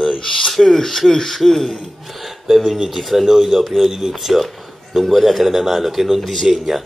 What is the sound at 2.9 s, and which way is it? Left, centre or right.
Speech, centre.